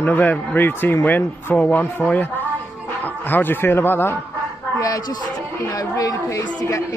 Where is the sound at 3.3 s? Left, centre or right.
Left.